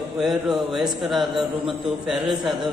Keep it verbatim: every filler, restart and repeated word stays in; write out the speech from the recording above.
Wire ವಯಸ್ಕರಾದವರು ಮತ್ತು paralyse ಆದವರು.